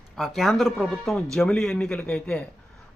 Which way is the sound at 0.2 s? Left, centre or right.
Centre.